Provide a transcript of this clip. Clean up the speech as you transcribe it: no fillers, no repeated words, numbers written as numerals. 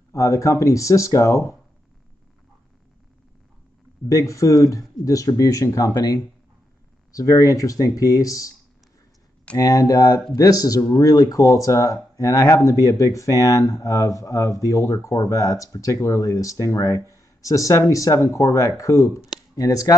The company Sysco, big food distribution company. It's a very interesting piece. And this is a really cool, and I happen to be a big fan of the older Corvettes, particularly the Stingray. It's a 77 Corvette Coupe, and it's got